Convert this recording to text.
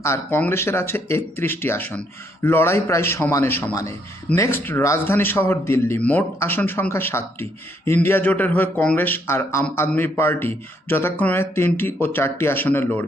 আর কংগ্রেসের আছে 31টি আসন। লড়াই প্রায় সমানে সমানে। নেক্সট রাজধানী শহর দিল্লি, মোট আসন সংখ্যা 7টি। ইন্ডিয়া জোটের হয়ে কংগ্রেস আর আম আদমি পার্টি যথাক্রমে 3টি ও 4টি আসনে লড়বে।